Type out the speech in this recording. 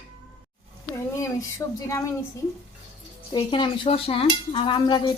তো নিয়ে আমি সবজি নামিয়ে নিছি। তো এখানে আমি শসা আর আমরা।